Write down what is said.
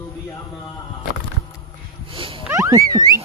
নবী আমার।